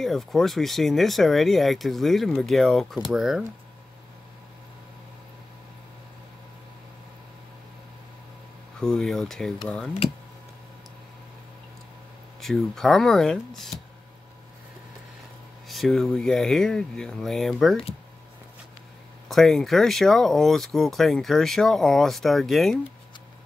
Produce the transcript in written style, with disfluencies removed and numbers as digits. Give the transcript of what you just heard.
Of course, we've seen this already. Active leader, Miguel Cabrera. Julio Teheran. Drew Pomeranz. See who we got here. Lambert. Clayton Kershaw, old school Clayton Kershaw, All-Star Game.